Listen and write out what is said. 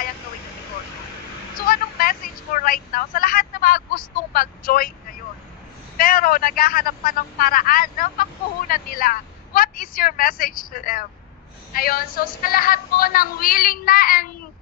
Kayang gawin yung negosyo. So anong message mo right now sa lahat ng mga gustong mag-join ngayon, pero naghahanap pa ng paraan ng pagpuhunan nila? What is your message to them? Ayun, so sa lahat po ng willing na and